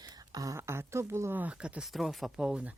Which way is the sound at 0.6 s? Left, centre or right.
Right.